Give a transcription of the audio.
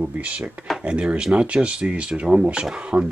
Will be sick. And there is not just these, there's almost 100.